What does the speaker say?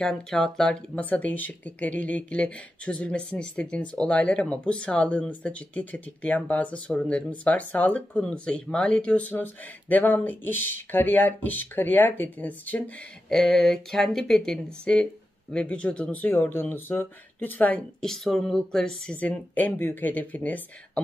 Kağıtlar, masa değişiklikleriyle ilgili çözülmesini istediğiniz olaylar ama bu sağlığınızda ciddi tetikleyen bazı sorunlarımız var. Sağlık konunuzu ihmal ediyorsunuz. Devamlı iş, kariyer, iş, kariyer dediğiniz için kendi bedeninizi ve vücudunuzu yorduğunuzu, lütfen iş sorumlulukları sizin en büyük hedefiniz. Ama